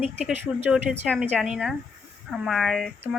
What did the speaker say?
দিক থেকে সূর্য উঠেছে আমি জানি না। আমার তোমার।